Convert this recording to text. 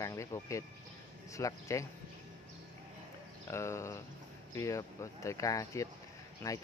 ទេប្រភេទស្លឹកចេះវាត្រូវការជាតិ។